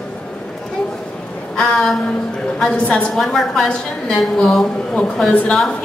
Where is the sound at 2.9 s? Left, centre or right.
Centre.